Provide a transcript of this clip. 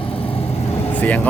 เสียง